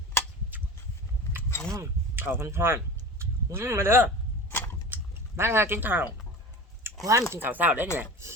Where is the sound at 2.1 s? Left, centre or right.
Right.